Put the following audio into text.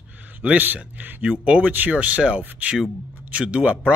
Listen, you owe it to yourself to do a proper